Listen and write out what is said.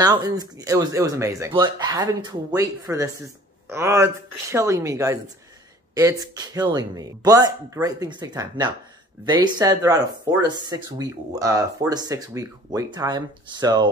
Mountains, it was amazing. But having to wait for this is, oh, it's killing me, guys. It's killing me. But great things take time. Now, they said they're at a 4 to 6 week wait time. So